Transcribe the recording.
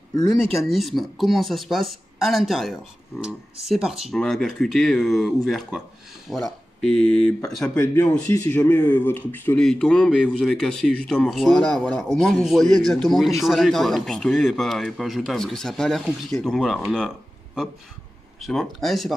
Le mécanisme, comment ça se passe à l'intérieur. C'est parti. On va la percuter ouvert, quoi. Voilà. Et ça peut être bien aussi si jamais votre pistolet il tombe et vous avez cassé juste un morceau. Voilà, voilà. Au moins vous voyez exactement comme ça à l'intérieur. Le pistolet n'est pas jetable. Parce que ça n'a pas l'air compliqué. Donc voilà, on a... Hop, c'est bon. Allez, c'est parti.